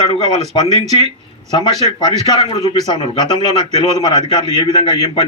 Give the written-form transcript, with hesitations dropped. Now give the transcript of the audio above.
వాళ్ళు స్పందించి సమస్య పరిష్కారం కూడా చూపిస్తా ఉన్నారు. గతంలో నాకు తెలియదు మరి అధికారులు ఏ విధంగా ఏం పని.